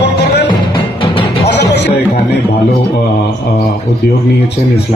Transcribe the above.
এখানে ভালো উদ্যোগ নিয়েছেন।